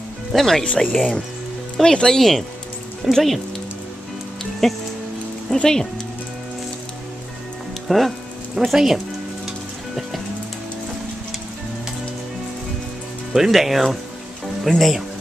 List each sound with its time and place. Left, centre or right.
0.3 s speech: centre
2.1 s speech: centre
4.6 s speech: centre
5.6 s speech: centre
7.9 s speech: centre
8.6 s speech: centre
13.3 s speech: centre